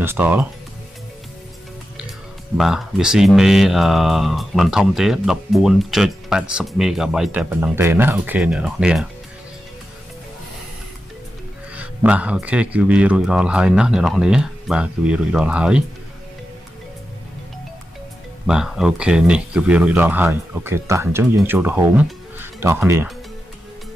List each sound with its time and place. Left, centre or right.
0.0 s speech: centre
2.5 s speech: centre
11.7 s speech: centre
18.5 s speech: centre